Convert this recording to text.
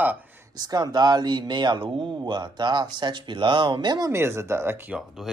Scandalli meia lua, tá? Sete pilão, mesma mesa aqui, ó, do